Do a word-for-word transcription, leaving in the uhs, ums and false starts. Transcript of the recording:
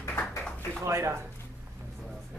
See you later.